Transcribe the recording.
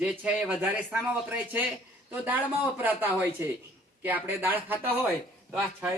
જે છે એ વધારે શામાં વપરાય છે? તો દાળમાં વપરાતા હોય છે. કે આપણે દાળ ખાતા હોય તો આ છ.